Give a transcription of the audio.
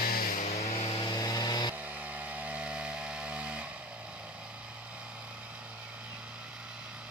(no speech)